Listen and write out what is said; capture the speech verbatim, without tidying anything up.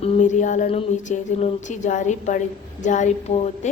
మిరియాలను మీ చేతి నుంచి జారి పడి జారిపోతే.